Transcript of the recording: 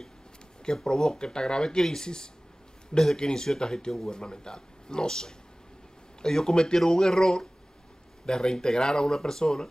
Que provoca esta grave crisis desde que inició esta gestión gubernamental. No sé. Ellos cometieron un error de reintegrar a una persona.